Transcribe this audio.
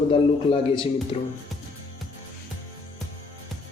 જોરદાર લુક લાગે છે મિત્રો.